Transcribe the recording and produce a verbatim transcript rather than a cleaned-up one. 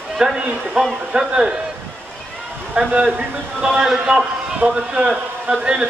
Danny van Zetten. En uh, wie missen we dan eigenlijk nog? Dat is uh, met.